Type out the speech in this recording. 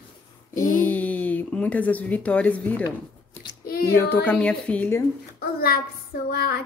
E muitas das vitórias virão. E eu tô com a minha filha. Olá, pessoal.